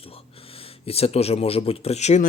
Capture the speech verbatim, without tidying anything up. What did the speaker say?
І це тоже може буть причиною.